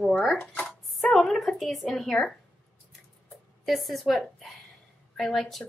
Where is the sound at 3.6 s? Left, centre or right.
Centre.